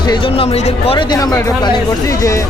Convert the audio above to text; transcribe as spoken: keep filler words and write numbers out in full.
সেই জন্য আমরা ঈদের পরের দিন আমরা এটা প্ল্যানিং করছি যে।